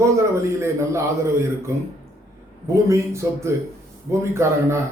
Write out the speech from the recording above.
சகோதர வழியிலே நல்ல ஆதரவு இருக்கும். பூமி சொத்து, பூமிக்காரகனா.